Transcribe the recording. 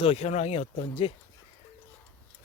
현황이 어떤지.